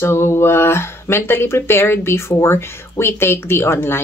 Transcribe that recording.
So, mentally prepared before we take the online.